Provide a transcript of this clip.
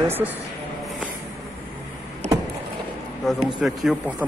Essas. Nós vamos ter aqui o porta.